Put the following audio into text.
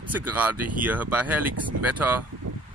Sitze gerade hier bei herrlichstem Wetter.